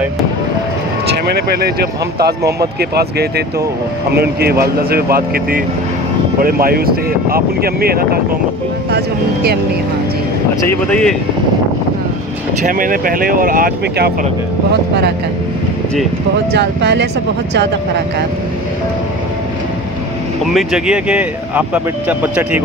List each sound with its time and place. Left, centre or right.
1.5 s speech: right
10.7 s speech: centre
12.6 s speech: right
16.5 s speech: right
20.5 s speech: centre